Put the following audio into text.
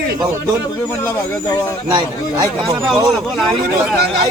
भाऊ, दोन तुम्ही म्हणला मागे जावा. नाही नाही, ऐका भाऊ, भाऊ.